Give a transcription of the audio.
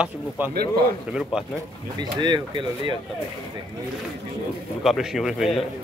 Segundo parto. Primeiro parto. Primeiro parto, né? Bezerro, aquele ali, ó, cabrechinho vermelho. Do cabrechinho vermelho, né?